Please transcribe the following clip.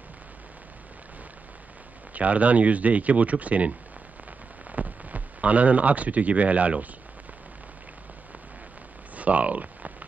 Kârdan %2,5 senin. Ananın ak sütü gibi helal olsun. Sağ ol.